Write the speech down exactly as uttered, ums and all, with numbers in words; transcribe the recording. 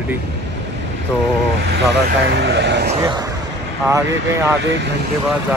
तो ज़्यादा टाइम नहीं लगना चाहिए। आगे कहीं आधे एक घंटे बाद।